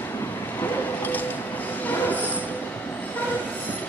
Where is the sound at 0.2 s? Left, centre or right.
Left.